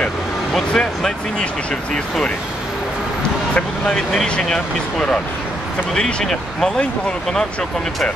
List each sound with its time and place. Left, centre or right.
0.7 s speech: centre
3.9 s speech: centre